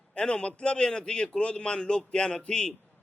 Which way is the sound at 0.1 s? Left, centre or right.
Centre.